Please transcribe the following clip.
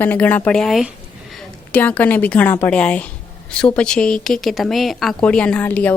કને ઘણા પડ્યા હે, ત્યાં કને બી ઘણા પડ્યા હે. સો પછી એ કે તમે આ કોળિયા ના લઈ આવો.